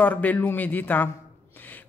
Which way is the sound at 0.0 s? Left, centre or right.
Left.